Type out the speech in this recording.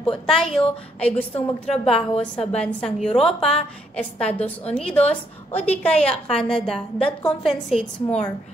Po tayo ay gustong magtrabaho sa bansang Europa, Estados Unidos, o di kaya Canada that compensates more.